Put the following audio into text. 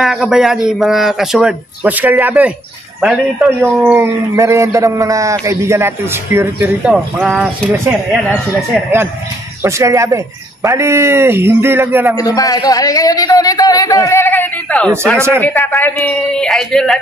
Kabayani, mga kasuward, Boss Kalyabe. Bali ito yung merienda ng mga kaibigan natin security rito. Mga sila sir, ayan ha, sila sir, ayan. Boss Kalyabe. Bali, hindi lang yan ang Ito pa, ito. Halika kayo dito, dito, dito, halika kayo dito. Para Yung sila, sir. makita tayo ni Idol.